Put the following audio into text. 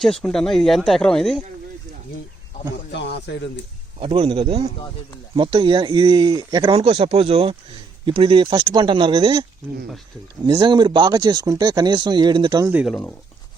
చేసుకుంటానా? ఇది ఎంత ఎకరం ఇది? మొత్తం ఆ సైడ్ ఉంది. అటు కూడా ఉంది కదా మొత్తం. ఇది ఎకరం అనుకో సపోజ్. ఇప్పుడు ఇది ఫస్ట్ పంట అన్నారు కదా. ఫస్ట్. నిజంగా మీరు బాగా చేసుకుంటే కనీసం 7-8 టన్నులు తీయగలవు నువ్వు.